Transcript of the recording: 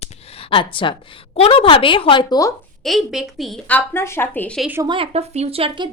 আচ্ছা, কোনোভাবে হয়তো এই ব্যক্তি আপনার সাথে সেই সময় একটা ফিউচারকে